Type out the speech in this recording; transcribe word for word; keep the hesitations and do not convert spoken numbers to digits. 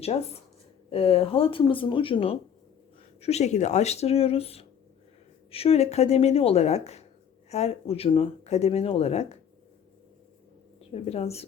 E, halatımızın ucunu şu şekilde açtırıyoruz. Şöyle kademeli olarak her ucunu kademeli olarak şöyle biraz.